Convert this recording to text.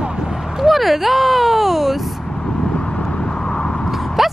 What are those? That's